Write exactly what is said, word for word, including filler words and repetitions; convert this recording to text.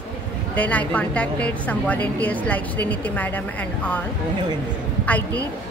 Then I contacted some volunteers like Sriniti madam and all. I did.